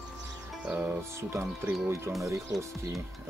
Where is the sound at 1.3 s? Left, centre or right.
Right.